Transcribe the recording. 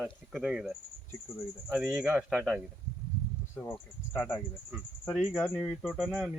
ಚಿಕ್ಕದು ಇದೆ. ಚಿಕ್ಕದು ಇದೆ. ಅದು ಈಗ ಸ್ಟಾರ್ಟ್ ಆಗಿದೆ. So okay, start ಆಗಿದೆ. ಸರ್, ಈಗ ನೀವು ಈ ತೋಟನ.